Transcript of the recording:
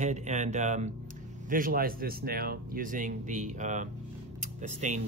Ahead and visualize this now using the stain.